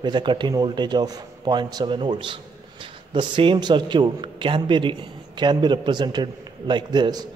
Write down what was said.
with a cut-in voltage of 0.7 volts. The same circuit can be represented like this.